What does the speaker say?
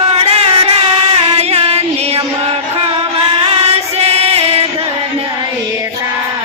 રાયને મખવાસે ધન.